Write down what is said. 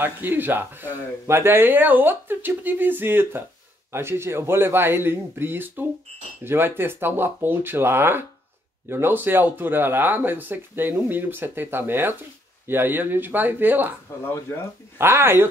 Aqui já. É. Mas daí é outro tipo de visita. Eu vou levar ele em Bristol. A gente vai testar uma ponte lá. Eu não sei a altura lá, mas eu sei que tem no mínimo 70 metros. E aí a gente vai ver lá. Rolar o jump. Ah, eu